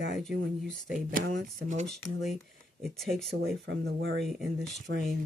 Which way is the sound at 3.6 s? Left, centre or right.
Right.